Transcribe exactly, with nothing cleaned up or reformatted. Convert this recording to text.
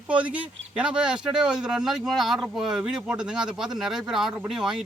இப்போதைக்கு ஏன்னா எஸ்டர்டே இதுக்கு ரெண்டு நாளைக்கு முன்னாடி ஆர்டர் வீடியோ போட்டிருந்தாங்க. அதை பார்த்து நிறைய பேர் ஆர்டர் பண்ணி வாங்கி.